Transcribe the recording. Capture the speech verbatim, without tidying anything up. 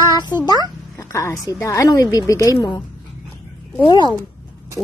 Asida. Kakaasida. Anong ibibigay mo? Ulam.